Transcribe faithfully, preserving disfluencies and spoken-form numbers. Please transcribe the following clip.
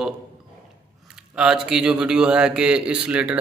आज की जो वीडियो है कि इस रिलेटेड।